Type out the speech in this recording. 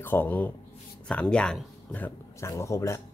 ของ 3 อย่างนะครับ สั่งมาครบแล้ว